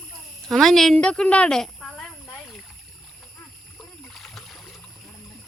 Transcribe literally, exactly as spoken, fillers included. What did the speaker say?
അമ്മ, ഞണ്ടൊക്കെ ഉണ്ടോ അവിടെ?